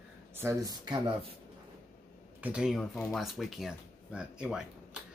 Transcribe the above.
So this is kind of continuing from last weekend. But anyway.